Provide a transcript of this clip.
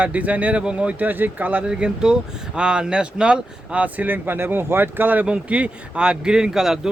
ডিজাইনের এবং ঐতিহাসিক কালারের কিন্তু national ceiling fan এবং হোয়াইট কালার এবং কি গ্রিন কালার।